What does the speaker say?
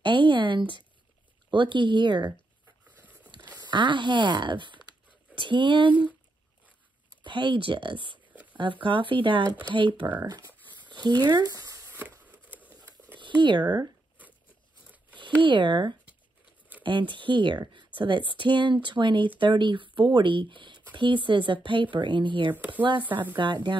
And looky here, I have 10 pages of coffee dyed paper here, here, here, and here. So that's 10, 20, 30, 40 pieces of paper in here. Plus I've got down